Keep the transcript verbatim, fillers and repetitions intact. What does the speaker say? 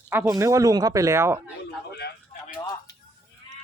อ่ะผมนึกว่าลุงเข้าไปแล้ว